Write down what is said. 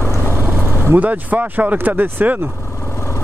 Mudar de faixa a hora que tá descendo.